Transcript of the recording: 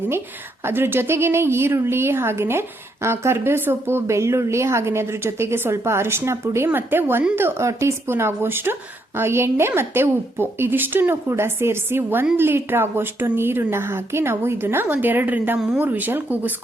ಅದ್ರ ಜೊತೆಗೇನೆ ಈರುಳ್ಳಿ, ಹಾಗೆಯೇ ಕರ್ಬೇವು ಸೊಪ್ಪು, ಬೆಳ್ಳುಳ್ಳಿ, ಹಾಗೆಯೇ ಅದ್ರ ಜೊತೆಗೆ ಸ್ವಲ್ಪ ಅರಿಶಿನ ಪುಡಿ ಮತ್ತು 1 ಟೀ ಸ್ಪೂನ್ ಆಗುವಷ್ಟು ಎಣ್ಣೆ ಮತ್ತು ಉಪ್ಪು, ಇದಿಷ್ಟನ್ನು ಕೂಡ ಸೇರಿಸಿ 1 ಲೀಟ್ರ್ ಆಗುವಷ್ಟು ನೀರನ್ನು ಹಾಕಿ ನಾವು ಇದನ್ನ ಒಂದು 2ರಿಂದ 3 ವಿಷಲ್.